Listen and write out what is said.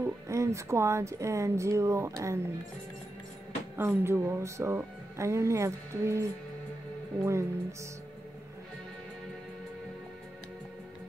In squads and 0 and duo. So I only have 3 wins.